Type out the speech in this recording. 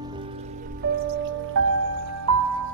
(no speech)